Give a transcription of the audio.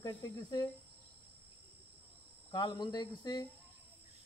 ಕಟ್ಟಿಗಿಸಿ, ಕಾಲು ಮುಂದೆ ಹಿಗ್ಗಿಸಿ.